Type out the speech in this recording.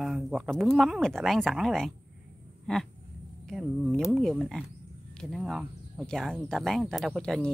Hoặc là bún mắm người ta bán sẵn các bạn ha. Cái mình nhúng vô mình ăn cho nó ngon. Ngoài chợ người ta bán người ta đâu có cho nhiều.